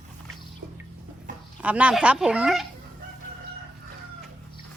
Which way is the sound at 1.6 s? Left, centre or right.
Centre.